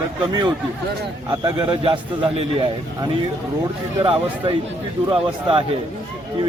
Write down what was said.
कमी होती, आता घरं जास्त झालेली आहेत आणि रोडची तर अवस्था इतकी दुरावस्था आहे की.